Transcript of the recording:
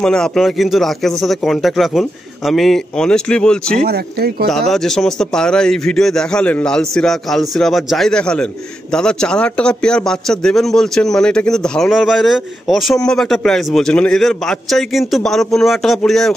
মানে আপনারা কিন্তু রাকেশের সাথে কন্ট্যাক্ট রাখুন। আমি অনেস্টলি বলছি, আমার একটাই কথা, দাদা যে সমস্ত পায়রা এই ভিডিওয়ে দেখালেন, লালশিরা কালশিরা বা যাই দেখালেন, দাদা 4000 টাকা পেয়ার বাচ্চা দেবেন বলছেন, মানে এটা কিন্তু ধারণার বাইরে অসম্ভব একটা প্রাইস বলছেন। মানে এদের বাচ্চাই কিন্তু 12-15 হাজার টাকা পড়ে যায়।